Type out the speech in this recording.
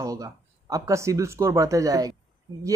होगा, आपका CIBIL score बढ़ते जाएगा। ये।